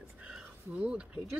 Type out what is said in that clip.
Ooh, the pages.